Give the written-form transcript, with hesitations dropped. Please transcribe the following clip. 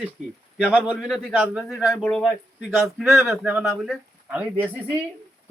কি তুই আমার বলবি না তুই গাছ বেচিস? আমি বড় ভাই, তুই গাছ কিভাবে বেচলি আমার না বলে? আমি বেচেছি।